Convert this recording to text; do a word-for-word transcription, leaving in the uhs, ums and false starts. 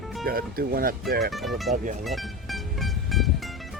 Yeah, do one up there, up above you. Look.